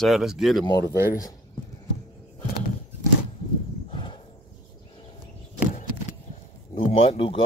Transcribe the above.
Sir, let's get it, Motivators. New month, new goal.